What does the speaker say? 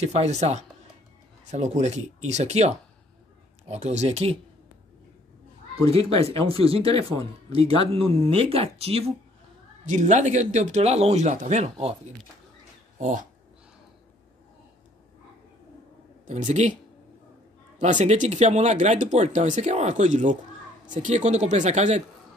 Faz essa loucura aqui. Isso aqui, ó. Ó, que eu usei aqui. Por que que parece? É um fiozinho de telefone ligado no negativo de lá daquele interruptor lá longe, lá, tá vendo? Ó. Ó. Tá vendo isso aqui? Pra acender tinha que enfiar a mão na grade do portão. Isso aqui é uma coisa de louco. Isso aqui é quando eu comprei essa casa.